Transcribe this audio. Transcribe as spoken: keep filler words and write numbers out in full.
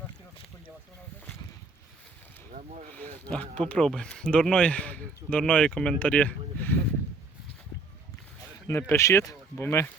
Так, попробуй. Дурної, дурної коментарі не пишіть, бо ми.